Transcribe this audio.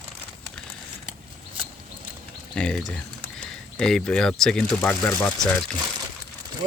এই যে এই হচ্ছে কিন্তু বাগদার বাচ্চা আর কি।